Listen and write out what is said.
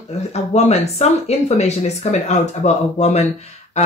A woman, some information is coming out about a woman.